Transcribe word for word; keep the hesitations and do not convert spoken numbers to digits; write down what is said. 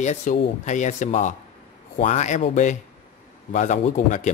ét xê u, thay e xê em, khóa ép o bê và dòng cuối cùng là kiểm.